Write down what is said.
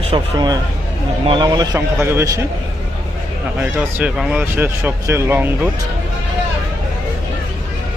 সবসময় মালামালের সংখ্যা থাকে বেশি। এটা হচ্ছে বাংলাদেশের সবচেয়ে লং রুট।